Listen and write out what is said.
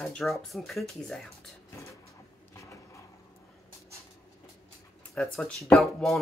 I dropped some cookies out. That's what you don't want.